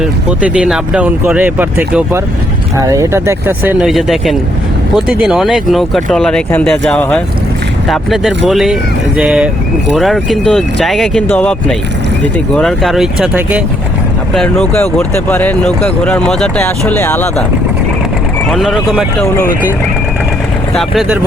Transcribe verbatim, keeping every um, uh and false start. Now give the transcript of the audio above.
প্রতিদিন up down করে এপার থেকে ওপার। আর এটা দেখতেছেন, ওই যে দেখেন, প্রতিদিন অনেক নৌকা ট্রলার এখান দিয়ে যাওয়া হয়। তা আপনাদের বলি যে ঘোরার কিন্তু জায়গা কিন্তু অভাব নাই। যদি ঘোরার কারো ইচ্ছা থাকে, আপনার নৌকায় ঘুরতে পারেন। নৌকা ঘোরার মজাটা আসলে আলাদা, অন্যরকম একটা অনুভূতি। তা আপনাদের।